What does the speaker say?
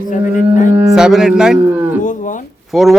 789 789 41 4।